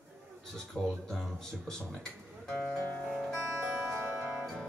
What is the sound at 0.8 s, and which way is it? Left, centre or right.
Speech, centre.